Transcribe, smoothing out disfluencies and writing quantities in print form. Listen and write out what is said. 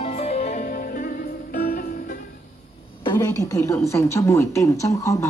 Tới đây thì thời lượng dành cho buổi tìm trong kho báu.